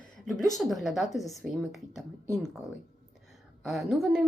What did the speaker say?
Люблю ще доглядати за своїми квітами інколи. Ну, вони